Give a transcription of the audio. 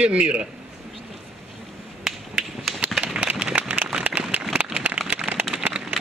Всем мира!